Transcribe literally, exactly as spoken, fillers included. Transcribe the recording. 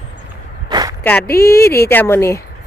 อากาศดีดีจ้ามื้อนี้